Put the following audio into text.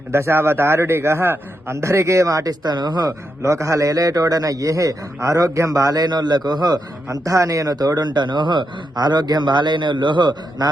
దశావతారుడిగా అందరికీ మాటిస్తాను. లోకాలేలేటోడనయ్యి ఆరోగ్యం బాలేనోళ్లకు అంతా నేను తోడుంటాను. ఆరోగ్యం బాలేనోళ్ళు నా.